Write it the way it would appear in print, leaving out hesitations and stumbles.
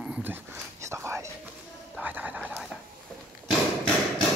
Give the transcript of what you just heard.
Не сдавайся. Давай, давай, давай, давай, давай.